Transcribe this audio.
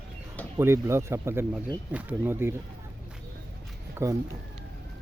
পলি blogs আপনাদের মাঝে একটু নদীর এখন।